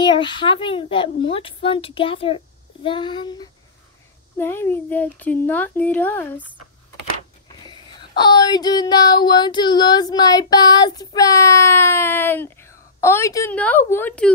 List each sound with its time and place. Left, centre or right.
0.0 s speech: left
4.4 s child singing: centre
8.2 s child singing: centre